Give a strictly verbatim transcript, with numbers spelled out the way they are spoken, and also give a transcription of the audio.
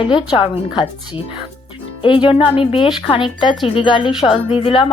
Chowmein খাচ্ছি। এই জন্য আমি বেশ খানিকটা chilli garlic sauce দিয়ে দিলাম।